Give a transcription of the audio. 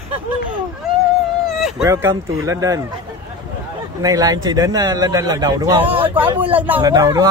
Welcome to London. Này là anh chị đến London lần đầu đúng không? Quá vui lần đầu. Lần đầu đúng không?